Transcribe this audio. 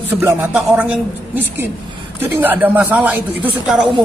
Sebelah mata orang yang miskin. Jadi nggak ada masalah itu secara umum.